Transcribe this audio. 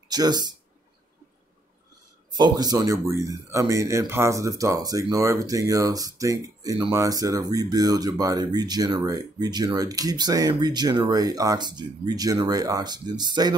Just focus on your breathing. I mean, and positive thoughts. Ignore everything else. Think in the mindset of rebuild your body, regenerate, regenerate. Keep saying regenerate oxygen, regenerate oxygen. Say